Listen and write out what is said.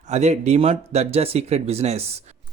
అదే DMart దర్జా secret business.